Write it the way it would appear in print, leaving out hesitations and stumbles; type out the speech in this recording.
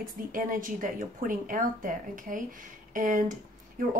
It's the energy that you're putting out there, okay? And you're